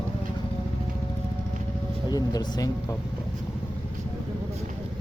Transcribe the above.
Harjinder Singh Papa.